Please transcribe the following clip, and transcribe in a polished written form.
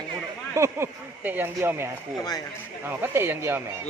เตะอย่างเดียวแหมครู ทำไมอ่ะ อ้าวก็เตะอย่างเดียวแหม